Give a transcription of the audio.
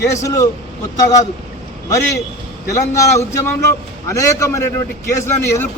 కేసులు కొత్త కాదు. మరి తెలంగాణ ఉద్యమంలో అనేకమైనటువంటి కేసులను.